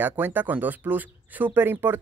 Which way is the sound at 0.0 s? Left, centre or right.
Right.